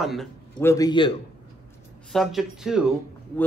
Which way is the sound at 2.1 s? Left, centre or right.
Centre.